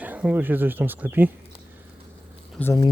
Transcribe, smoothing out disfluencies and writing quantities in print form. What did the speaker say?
No tu się coś tam sklepi. Tu za.